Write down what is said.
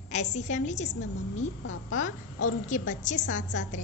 ऐसी फैमिली जिसमें मम्मी, पापा और उनके बच्चे साथ साथ रहते।